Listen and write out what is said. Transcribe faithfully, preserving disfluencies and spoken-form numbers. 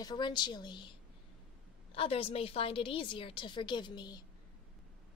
Deferentially. Others may find it easier to forgive me.